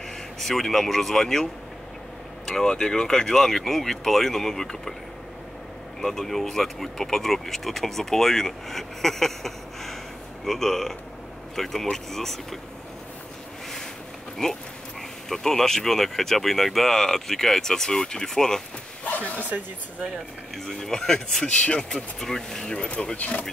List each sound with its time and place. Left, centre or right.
0.4 s speech: centre
5.9 s speech: centre
14.4 s speech: centre
19.0 s a sound: left
20.5 s speech: centre
21.6 s speech: left
22.2 s speech: centre
23.1 s speech: left